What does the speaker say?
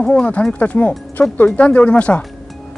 方の多肉たちもちょっと傷んでおりました。